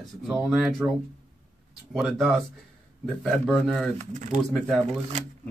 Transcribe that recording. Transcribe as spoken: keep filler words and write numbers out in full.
It's all natural. What it does, the fat burner, it boosts metabolism.